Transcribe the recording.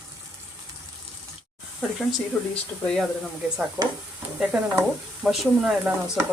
ನೋಡಿ ಫ್ರೆಂಡ್ಸ್, ಈರುಳ್ಳಿ ಇಷ್ಟು ಫ್ರೈ ಆದರೆ ನಮಗೆ ಸಾಕು. ಯಾಕಂದರೆ ನಾವು ಮಶ್ರೂಮ್ನ ಎಲ್ಲ ನಾವು ಸ್ವಲ್ಪ.